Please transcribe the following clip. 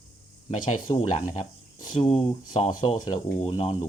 ไม่ใช่สู้หลังนะครับ ซูซอโซสระอูนอนหนู